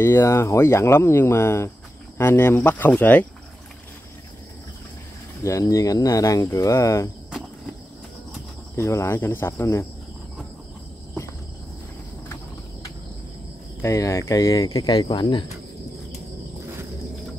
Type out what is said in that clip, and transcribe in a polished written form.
Hỏi dặn lắm nhưng mà hai anh em bắt không xuể. Giờ anh Nhiên ảnh đang rửa cái vỏ lãi cho nó sạch đó nè. Đây là cái cây của ảnh nè.